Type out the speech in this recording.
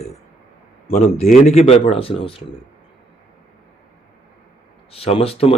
మనం దేనికి భయపడాల్సిన అవసరం లేదు. సమస్తం.